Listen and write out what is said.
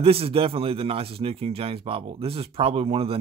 This is definitely the nicest New King James Bible. This is probably one of the